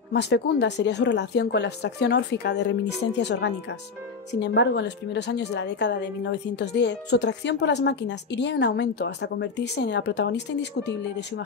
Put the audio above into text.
Más fecunda sería su relación con la abstracción órfica de reminiscencias orgánicas. Sin embargo, en los primeros años de la década de 1910, su atracción por las máquinas iría en aumento hasta convertirse en la protagonista indiscutible de su